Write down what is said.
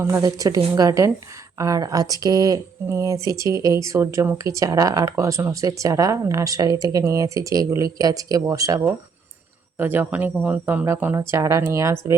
তোমরা দেখছো dream garden. আর আজকে নিয়ে এসেছি এই সূর্যমুখী চারা আর কসমসের চারা নার্সারি থেকে নিয়ে এসেছি, এগুলিকে আজকে বসাবো। তো যখনই তোমরা কোনো চারা নিয়ে আসবে।